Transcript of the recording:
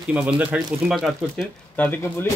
কিংবা বন্ধা শাড়ি প্রথমবার কাজ করছেন, তাদেরকে বলি।